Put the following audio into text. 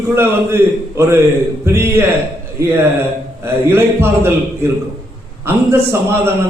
வந்து ஒரு பெரிய இளைப்பாறுதல் இருக்கும். அந்த சமாதானம்.